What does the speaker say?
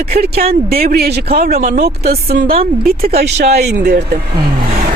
Bırakırken debriyajı kavrama noktasından bir tık aşağı indirdim.